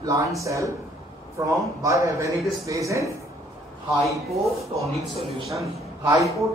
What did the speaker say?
Plant cell from by when it is placed in hypotonic solution.